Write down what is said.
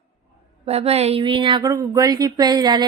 బాబాయ్ ఇవి నా కొడుకు గోల్ చెప్పేది రాలే.